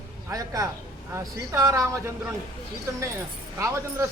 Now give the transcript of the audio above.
ఆ యొక్క సీతారామచంద్రుణ్ణి, సీతుణ్ణి రామచంద్ర.